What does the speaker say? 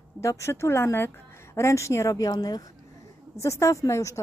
Do przytulanek ręcznie robionych. Zostawmy już to.